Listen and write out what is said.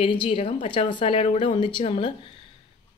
പെരുംജീരകം പച്ചമസാലയുടെ കൂടെ ഒന്നിച്ച് നമ്മൾ